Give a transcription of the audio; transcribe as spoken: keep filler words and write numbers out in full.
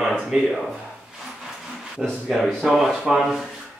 Reminds me of. This is gonna be so much fun.